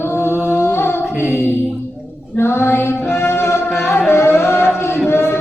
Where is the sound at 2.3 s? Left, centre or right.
Left.